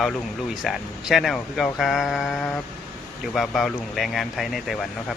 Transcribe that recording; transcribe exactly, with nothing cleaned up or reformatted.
าวลุงลุยสาน Channel คือเก่าครับ หรือว่าบ่าวลุงแรงงานไทยในไต้หวันเนาะครับ